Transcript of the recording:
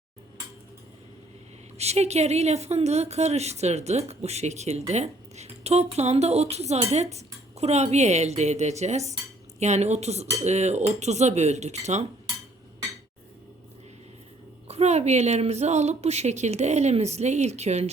Şeker ile fındığı karıştırdık bu şekilde. Toplamda 30 adet kurabiye elde edeceğiz. Yani 30'a böldük tam. Kurabiyelerimizi alıp bu şekilde elimizle ilk önce